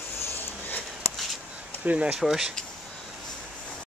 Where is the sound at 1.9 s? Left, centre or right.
Right.